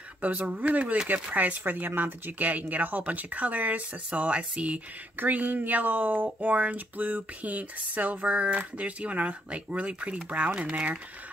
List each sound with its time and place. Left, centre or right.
0.2 s speech: right
1.6 s speech: right
5.1 s speech: right